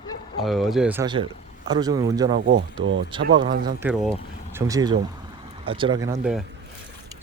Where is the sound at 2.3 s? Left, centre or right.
Right.